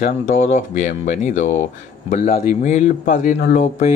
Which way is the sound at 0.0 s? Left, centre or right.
Left.